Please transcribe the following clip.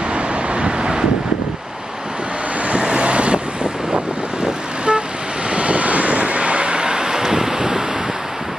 (no speech)